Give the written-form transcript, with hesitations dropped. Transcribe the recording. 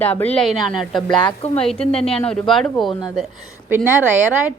Double ലൈനാണ് കേട്ടോ. ബ്ലാക്കും വൈറ്റും തന്നെയാണ് ഒരുപാട് പോകുന്നത്. പിന്നെ റെയറായിട്ട്.